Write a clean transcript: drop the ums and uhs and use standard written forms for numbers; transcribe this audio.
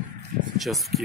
Сейчас в